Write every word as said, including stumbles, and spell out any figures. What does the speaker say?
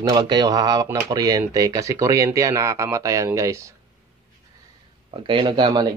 Na huwag kayo hahawak ng kuryente kasi kuryente yan, nakakamatayan guys. Pag kayo nagkamali.